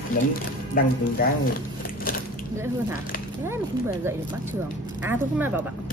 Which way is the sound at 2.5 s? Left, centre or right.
Centre.